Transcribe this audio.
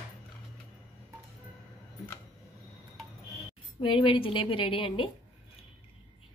వేడి వేడి జిలేబీ రెడీ అండి.